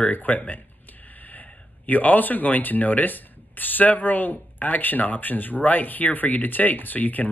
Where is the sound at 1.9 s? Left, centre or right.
Left.